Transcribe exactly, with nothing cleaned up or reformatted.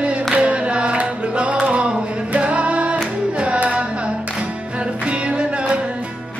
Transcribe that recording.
That I belong, and I, I had a feeling I.